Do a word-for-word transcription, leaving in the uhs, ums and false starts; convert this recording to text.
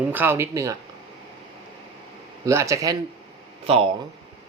มุมเข้านิดนึงอะ หรืออาจจะแค่ สอง